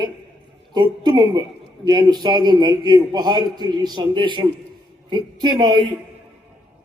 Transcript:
തൊട്ടു മുമ്പ് ഞാൻ ഉസ്താദ് നൽകിയ ഉപഹാരത്തിൽ ഈ സന്ദേശം കൃത്യമായി.